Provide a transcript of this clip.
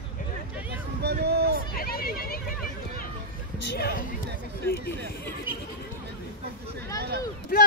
Passe ton ballon.